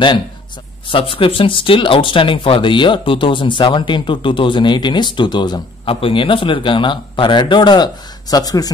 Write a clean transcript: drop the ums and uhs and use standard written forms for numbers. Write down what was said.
Then subscription still outstanding for the year 2017 to 2018 is 2000. அப்போ இங்க என்ன சொல்லியிருக்காங்கன்னா, பர் ஹெட்டோட சப்ஸ்கிரிப்ஷன்.